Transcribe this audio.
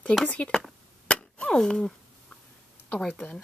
Take a seat. Oh. Alright then.